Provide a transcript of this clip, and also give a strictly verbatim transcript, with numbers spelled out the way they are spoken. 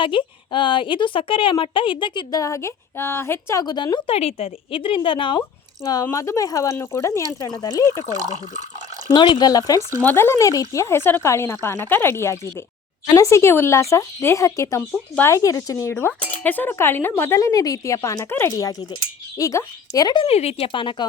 ಹಾಗೆ ಇದು ಸಕ್ಕರೆಯ ಮಟ್ಟ ಇದ್ದಕ್ಕಿದ್ದ ಹಾಗೆ ಹೆಚ್ಚಾಗುವುದನ್ನು ತಡೀತದೆ. ಇದರಿಂದ ನಾವು ಮಧುಮೇಹವನ್ನು ಕೂಡ ನಿಯಂತ್ರಣದಲ್ಲಿ ಇಟ್ಟುಕೊಳ್ಳಬಹುದು. ನೋಡಿದ್ರಲ್ಲ ಫ್ರೆಂಡ್ಸ್, ಮೊದಲನೇ ರೀತಿಯ ಹೆಸರು ಕಾಳಿನ ಪಾನಕ ರೆಡಿಯಾಗಿದೆ. ಮನಸ್ಸಿಗೆ ಉಲ್ಲಾಸ, ದೇಹಕ್ಕೆ ತಂಪು, ಬಾಯಿಗೆ ರುಚಿ ನೀಡುವ ಹೆಸರು ಕಾಳಿನ ಮೊದಲನೇ ರೀತಿಯ ಪಾನಕ ರೆಡಿಯಾಗಿದೆ. ಈಗ ಎರಡನೇ ರೀತಿಯ ಪಾನಕ.